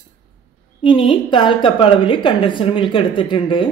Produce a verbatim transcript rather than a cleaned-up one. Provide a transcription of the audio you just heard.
ഇനി കാൽ കപ്പ് അളവിൽ കണ്ടൻസ്ഡ് മിൽക്ക് എടുത്തിട്ടുണ്ട്.